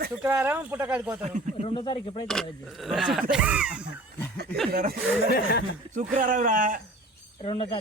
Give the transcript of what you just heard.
శుక్రవారం పుట్టకాడికి పోతారు. 2వ తారీఖు ఎప్పుడైతే? శుక్రవారం రా. 2వ తారీఖు.